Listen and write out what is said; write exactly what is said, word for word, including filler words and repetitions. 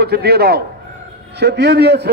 বলছে দিয়ে দাও, সে দিয়ে দিয়েছে।